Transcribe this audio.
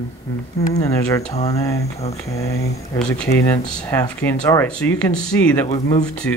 And there's our tonic. Okay, there's a cadence, half cadence. All right, so you can see that we've moved to